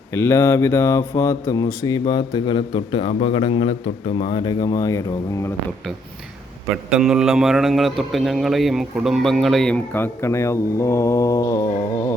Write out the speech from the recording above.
എല്ലാവിധ ആഫാത്ത് മുസീബാത്തുകളെ തൊട്ട്, അപകടങ്ങളെ തൊട്ട്, മാരകമായ രോഗങ്ങളെ തൊട്ട്, പെട്ടെന്നുള്ള മരണങ്ങളെ തൊട്ട് ഞങ്ങളെയും കുടുംബങ്ങളെയും കാക്കണേ അല്ലാ.